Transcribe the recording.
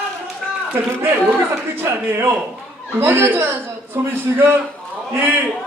자, 그런데 여기서 끝이 아니에요. 먹여줘야죠. 소민 씨가 이.